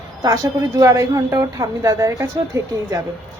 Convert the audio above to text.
তো আশা করি 2-2.5 ঘন্টা ওর ঠাম্মি দাদার কাছেও থেকেই যাবে।